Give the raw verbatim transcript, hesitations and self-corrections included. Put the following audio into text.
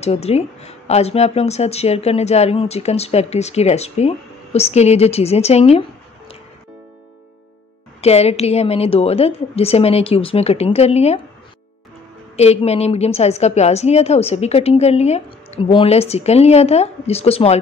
चौधरी। आज मैं आप लोगों के साथ शेयर करने जा रही हूँ चिकन स्पैगेटीज़ की रेसिपी। उसके लिए जो चीज़ें चाहिए, कैरेट ली है मैंने दो अदद, जिसे मैंने क्यूब्स में कटिंग कर लिया। एक मैंने मीडियम साइज़ का प्याज लिया था, उसे भी कटिंग कर लिया। बोनलेस चिकन लिया था जिसको स्मॉल।